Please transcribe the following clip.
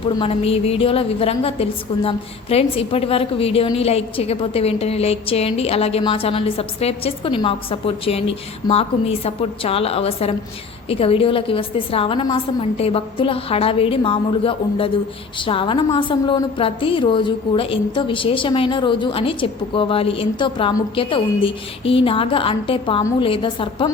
ఇప్పుడు మనం ఈ వీడియోలో వివరంగా తెలుసుకుందాం. ఫ్రెండ్స్, ఇప్పటి వరకు వీడియోని లైక్ చేయకపోతే వెంటనే లైక్ చేయండి. అలాగే మా ఛానల్ని సబ్స్క్రైబ్ చేసుకుని మాకు సపోర్ట్ చేయండి. మాకు మీ సపోర్ట్ చాలా అవసరం. ఇక వీడియోలోకి వస్తే శ్రావణ మాసం అంటే భక్తుల హడావిడి మామూలుగా ఉండదు. శ్రావణ మాసంలోను ప్రతిరోజు కూడా ఎంతో విశేషమైన రోజు అని చెప్పుకోవాలి. ఎంతో ప్రాముఖ్యత ఉంది. ఈ నాగ అంటే పాము లేదా సర్పం.